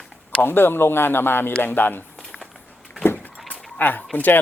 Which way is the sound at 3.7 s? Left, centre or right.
Left.